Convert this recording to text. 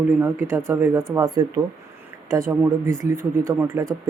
ना की त्याचा वेगळाच वास येतो, त्याच्यामुळे भिजलीच होती तर म्हटलं याचं.